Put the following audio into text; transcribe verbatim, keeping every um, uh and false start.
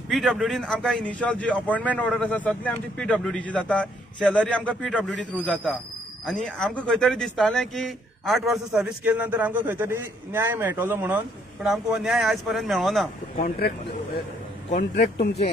पीडब्ल्यूडीन आमकां इनिशियल जी appointment order आसा सगळी आमची पीडब्ल्यूडीची जाता, सॅलरी आमकां PWD through जाता. आनी आमकां खंय तरी दिसतालें की आठ वर्सां सर्वीस केले नंतर आमकां खंय तरी न्याय मेळटलो म्हणून, पूण आमकां हो न्याय आयज पर्यंत मेळना. कॉन्ट्रॅक्ट कॉन्ट्रॅक्ट तुमचे.